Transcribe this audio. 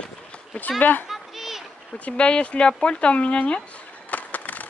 У тебя есть Леопольд, а у меня нет?